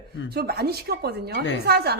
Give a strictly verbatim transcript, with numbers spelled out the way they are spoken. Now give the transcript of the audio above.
음. 저 많이 시켰거든요. 네. 행사하지 않.